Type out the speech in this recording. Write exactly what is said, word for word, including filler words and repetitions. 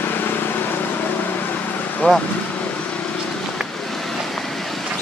Đúng không?